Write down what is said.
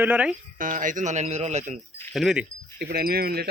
Delivery? అవుతుంది అన్న, 8 రోజులు అవుతుంది. 8. ఇప్పుడు 8 లీటర్.